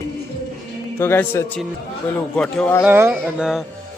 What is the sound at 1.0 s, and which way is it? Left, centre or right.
A man's voice, centre.